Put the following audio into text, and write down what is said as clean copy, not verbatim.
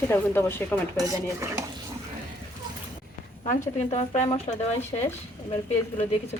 সেটাও কিন্তু অবশ্যই কমেন্ট করে জানিয়ে দেবেন। মাংসতে কিন্তু আমার প্রায় মশলা দেওয়াই শেষ। এবার পেঁয়াজগুলো দিয়ে কিছু।